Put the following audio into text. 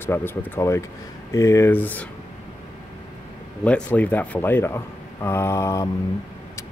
About this with a colleague, is let's leave that for later.